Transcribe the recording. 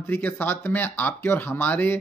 के साथ में आपके और हमारे।